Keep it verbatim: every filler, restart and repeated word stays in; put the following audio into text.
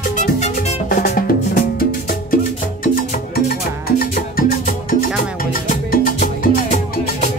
Ya me voy.